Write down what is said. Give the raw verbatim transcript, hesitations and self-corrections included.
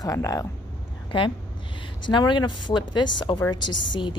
Condyle. Okay, so now we're gonna flip this over to see the